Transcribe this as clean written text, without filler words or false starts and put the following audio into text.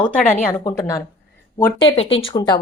అవుతాడని అనుకుంటున్నాను. ఒట్టే పెట్టించుకుంటావు.